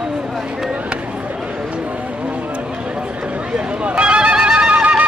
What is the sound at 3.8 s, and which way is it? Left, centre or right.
Neigh, right.